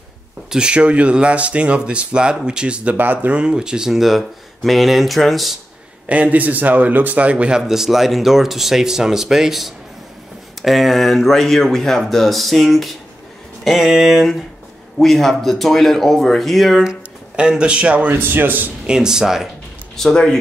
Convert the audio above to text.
To show you the last thing of this flat, which is the bathroom, which is in the main entrance. And this is how it looks like. We have the sliding door to save some space. And right here we have the sink, and we have the toilet over here, and the shower is just inside. So there you